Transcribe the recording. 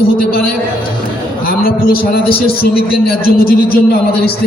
হতে পারে। আমরা পুরো সারা দেশের শ্রমিকদের ন্যায্য মজুরির জন্য আমাদের।